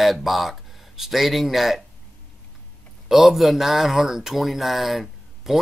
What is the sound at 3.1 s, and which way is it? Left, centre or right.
Speech, centre.